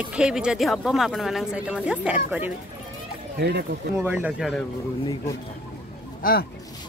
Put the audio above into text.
ଦେଖେଇବି, ଯଦି ହବ ମୁଁ ଆପଣମାନଙ୍କ ସହିତ ମଧ୍ୟ ସେୟାର କରିବି। ସେଇଟା ମୋବାଇଲଟା ସିଆଡ଼େ ନେଇକି କରୁଥା।